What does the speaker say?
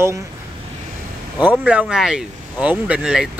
Ốm lâu ngày ổn định lại.